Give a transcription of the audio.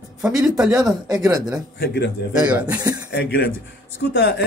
Família italiana é grande, né? É grande, é verdade. É grande. Escuta,